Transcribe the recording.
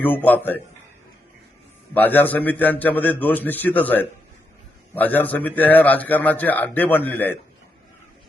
घेऊ पाहत आहे. बाजार समित्यांच्यामध्ये दोष निश्चितच आहेत. बाजार समित्या ह्या राजकारणाचे अड्डे बनलेले आहेत.